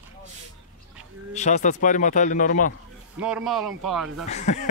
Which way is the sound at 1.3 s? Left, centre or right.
Left.